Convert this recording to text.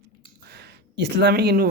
Islamic.